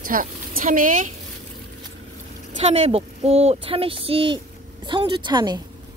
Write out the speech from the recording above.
자, 참외 먹고 참외씨 성주 참외.